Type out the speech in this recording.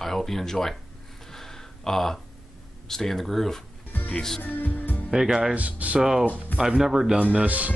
I hope you enjoy. Stay in the groove. Peace. Hey guys, so I've never done this.